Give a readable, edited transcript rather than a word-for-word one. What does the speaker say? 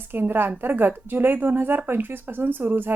केंद्रांतर्गत जुलै 2025 पासून सुरू झाले.